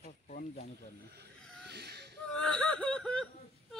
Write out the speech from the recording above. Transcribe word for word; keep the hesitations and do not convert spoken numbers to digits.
Phone ଜାଣିପାରୁନି।